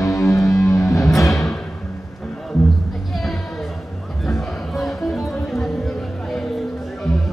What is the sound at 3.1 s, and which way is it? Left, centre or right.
Music, centre.